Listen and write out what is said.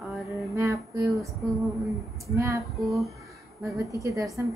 और मैं आपको भगवती के दर्शन।